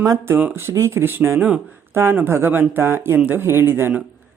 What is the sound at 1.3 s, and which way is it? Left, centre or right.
Speech, centre.